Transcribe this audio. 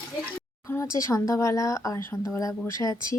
এখন হচ্ছে সন্ধ্যাবেলা, আর সন্ধ্যাবেলা বসে আছি।